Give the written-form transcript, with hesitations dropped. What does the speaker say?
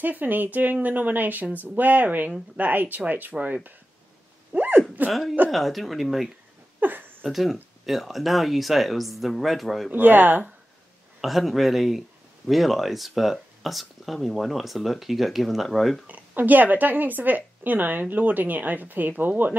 Tiffany doing the nominations wearing the HOH robe. Oh, yeah, I didn't really make... I didn't... Now you say it, it was the red robe, right? Yeah. I hadn't really realised, but that's, I mean, why not? It's a look. You get given that robe. Yeah, but don't you think it's a bit, you know, lording it over people? What